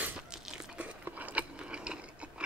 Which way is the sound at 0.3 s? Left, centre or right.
Centre.